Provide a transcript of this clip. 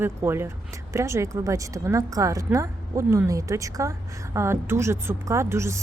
Колір. Пряжа, як ви бачите, вона картна, однониточка, дуже цупка, дуже.